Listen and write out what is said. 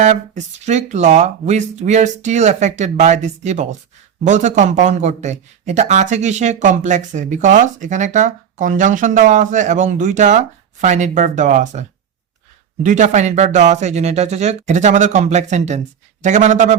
Have strict law, we are still affected by these evils. বলছে compound করতে। এটা আছে কি সে কমপ্লেক্সে, because এখানে একটা কনজাংশন দেওয়া আছে এবং দুইটা ফাইনাইট ভার্ব দেওয়া আছে, দুইটা ফাইনাইট ভার্ব দেওয়া আছে। এই জন্য এটা হচ্ছে আমাদের কমপ্লেক্স সেন্টেন্স। এটাকে বানাতে হবে।